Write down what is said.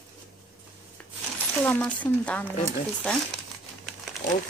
Sulamasını da anlat bize. O